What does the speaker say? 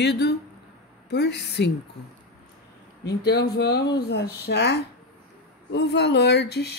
Por 5. Então, vamos achar o valor de